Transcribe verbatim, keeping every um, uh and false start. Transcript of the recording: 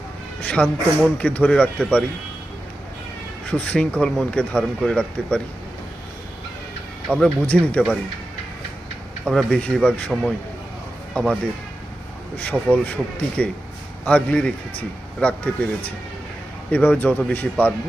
শান্ত মনকে ধরে রাখতে পারি, সুশৃঙ্খল মনকে ধারণ করে রাখতে পারি, আমরা বুঝে নিতে পারি আমরা বেশিরভাগ সময় আমাদের সফল শক্তিকে আগলে রেখেছি, রাখতে পেরেছি। এভাবে যত বেশি পারব।